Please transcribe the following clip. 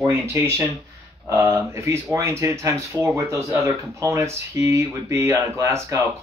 Orientation. If he's orientated times 4 with those other components, he would be on a Glasgow.